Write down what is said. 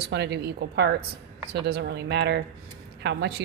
Just want to do equal parts, so it doesn't really matter how much you